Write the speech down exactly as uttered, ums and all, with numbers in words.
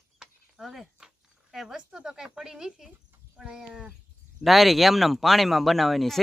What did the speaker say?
હવે કઈ વસ્તુ તો કઈ પડી નથી, પણ અહીંયા ડાયરેક્ટ એમનેમ પાણીમાં બનાવવાની છે.